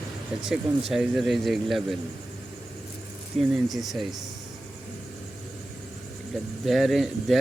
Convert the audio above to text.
হচ্ছে কোন সাইজের এই যেগুলা বেলুন, 3 ইঞ্চি সাইজ। এটা 1.5।